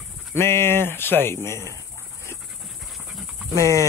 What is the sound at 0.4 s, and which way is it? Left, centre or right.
A man's voice, left.